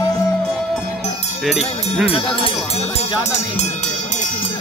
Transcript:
Ready.